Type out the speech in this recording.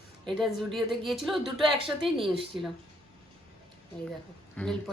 এটা জুডিওতে গিয়েছিল, দুটো একসাথেই নিয়ে এসেছিল। এই দেখো।